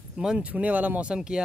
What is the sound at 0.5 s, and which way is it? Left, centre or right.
Speech, right.